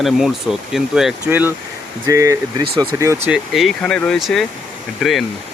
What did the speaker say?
মূল স্রোত, কিন্তু অ্যাকচুয়াল যে দৃশ্য সেটি হচ্ছে এইখানে রয়েছে ড্রেন।